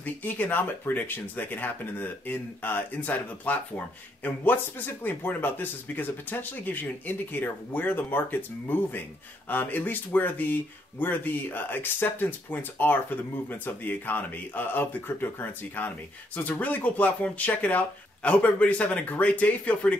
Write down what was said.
The economic predictions that can happen inside of the platform. And what's specifically important about this is because it potentially gives you an indicator of where the market's moving, at least where the acceptance points are for the movements of the economy, of the cryptocurrency economy. So it's a really cool platform. Check it out. I hope everybody's having a great day. Feel free to